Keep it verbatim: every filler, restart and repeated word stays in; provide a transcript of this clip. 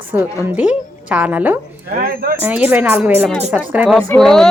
ఉంది ఛానల్. ఇరవై నాలుగు వేల మంది సబ్స్క్రైబర్స్ కూడా.